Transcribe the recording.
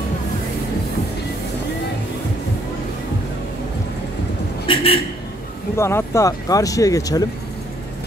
Buradan hatta karşıya geçelim.